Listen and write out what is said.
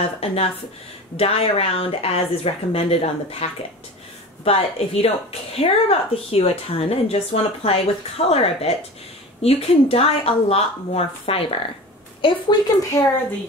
Enough dye around as is recommended on the packet. But if you don't care about the hue a ton and just want to play with color a bit, you can dye a lot more fiber. If we compare the